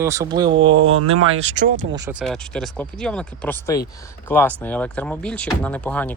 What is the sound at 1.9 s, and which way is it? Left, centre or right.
Speech, centre.